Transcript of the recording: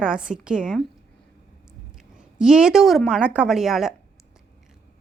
ராசிக்கு ஏதோ ஒரு மனக்கவலையால்.